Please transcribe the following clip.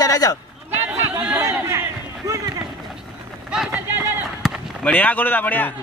जाओ। बढ़िया गोलू दा, बढ़िया।